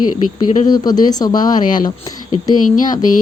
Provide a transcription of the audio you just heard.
Big ബിയുടെ ഒരു പൊതുവെ സ്വഭാവം അറിയാമല്ലോ, ഇട്ട് കഴിഞ്ഞാൽ.